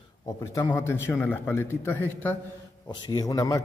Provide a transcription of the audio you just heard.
O prestamos atención a las paletitas estas, o si es una máquina.